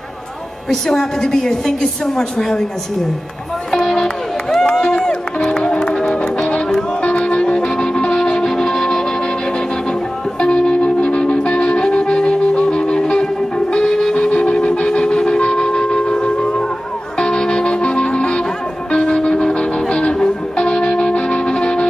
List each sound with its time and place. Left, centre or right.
0.7 s a woman's voice: centre
3.7 s music: centre
7.0 s music: left; by 9.0 s centre
10.4 s music: left
14.1 s wind instrument: left
17.2 s music: centre